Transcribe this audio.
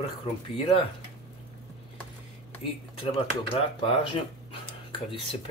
Vrh krompira i trebate obratiti pažnju kad ih se.